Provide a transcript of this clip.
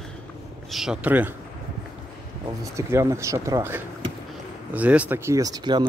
Шатры в стеклянных шатрах. Здесь такие стеклянные.